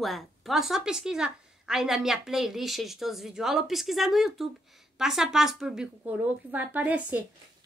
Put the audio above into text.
Posso só pesquisar aí na minha playlist de todos os videoaulas, ou pesquisar no YouTube. Passo a passo por bico coroa que vai aparecer.